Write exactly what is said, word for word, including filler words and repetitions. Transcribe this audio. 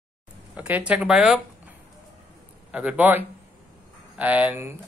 Okay, take the bike up. A good boy. And.